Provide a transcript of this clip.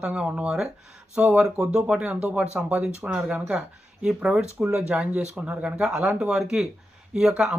ఉన్నవారే. సో వారు కొద్దో పాటు ఎంతో పాటు సంపాదించుకున్నారు కనుక ఈ ప్రైవేట్ స్కూల్లో జాయిన్ చేసుకుంటున్నారు కనుక అలాంటి వారికి ఈ యొక్క.